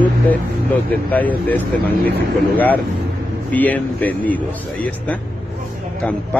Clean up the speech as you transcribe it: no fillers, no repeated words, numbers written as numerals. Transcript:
Disfrute los detalles de este magnífico lugar. Bienvenidos. Ahí está. Campana.